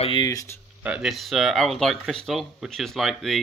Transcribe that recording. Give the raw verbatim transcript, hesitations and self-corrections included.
I used uh, this uh, Araldite crystal, which is like the